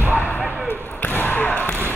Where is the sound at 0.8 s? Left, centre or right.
Left.